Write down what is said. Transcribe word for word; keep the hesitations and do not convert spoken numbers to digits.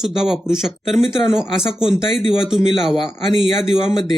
सुद्धा वापरू शकता. तर मित्रांनो, असा कोणताही दिवा तुम्ही लावा आणि या दिवामध्ये.